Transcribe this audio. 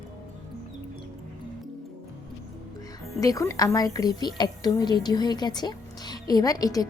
দেখুন, আমার গ্রেভি একদমই রেডি হয়ে গেছে। এবার এটা